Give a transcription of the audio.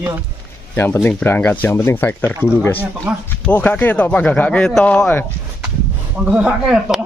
Yang penting berangkat, yang penting fighter dulu, guys. Oh, gak ketok, Pak, gak ketok. Enggak ketok.